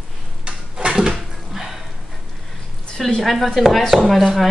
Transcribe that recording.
Jetzt fülle ich einfach den Reis schon mal da rein.